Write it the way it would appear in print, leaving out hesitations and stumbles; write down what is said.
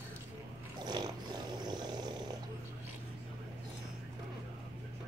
(no speech)